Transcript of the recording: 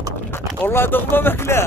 والله دغمه ماكلاه.